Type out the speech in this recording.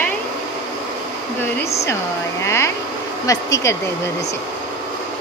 गोरू सोया, मस्ती करते हैं गोरू से।